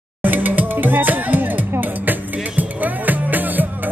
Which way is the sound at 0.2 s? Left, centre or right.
Right.